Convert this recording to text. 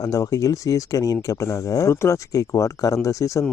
அந்த வகையில் சிஎஸ்கே அணியின் கேப்டனாக ருதுராஜ் கெய்க்வாட் கடந்த சீசன்.